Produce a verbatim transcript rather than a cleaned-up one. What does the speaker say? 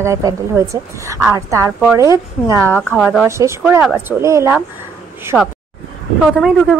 জায়গায় প্যান্ডেল হয়েছে। আর তারপরে খাওয়া দাওয়া শেষ করে আবার চলে এলাম সব। প্রথমেই ঢুকে।